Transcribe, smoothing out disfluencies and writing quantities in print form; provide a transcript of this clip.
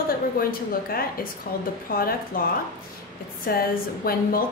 That we're going to look at is called the product law. It says when